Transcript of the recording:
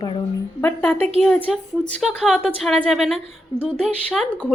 পারোনি। বাট তাতে কি হয়েছে, ফুচকা খাওয়া তো ছাড়া যাবে না। দুধের স্বাদ।